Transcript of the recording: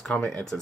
Comment, and subscribe.